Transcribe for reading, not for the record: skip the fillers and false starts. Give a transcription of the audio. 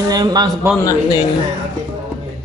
ខ្ញុំបានសពណាក់នេះ។